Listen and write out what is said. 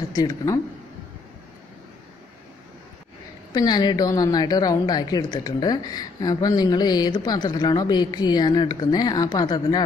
പരത്തിയെടുക്കണം. ഇപ്പം ഞാൻ ഈ ഡോ നന്നായിട്ട് റൗണ്ടാക്കി എടുത്തിട്ടുണ്ട്. അപ്പം നിങ്ങൾ ഏത് പാത്രത്തിലാണോ ബേക്ക് ചെയ്യാൻ എടുക്കുന്നത് ആ പാത്രത്തിന്റെ